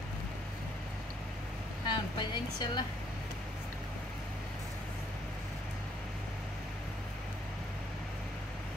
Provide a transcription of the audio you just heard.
ហើយពេញអីខ្ជិល។